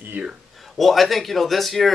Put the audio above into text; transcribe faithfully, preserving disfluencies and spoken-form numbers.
year? Well, I think, you know, this year.